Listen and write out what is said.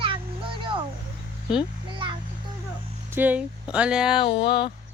હમ? જે અલ્યા ઓ.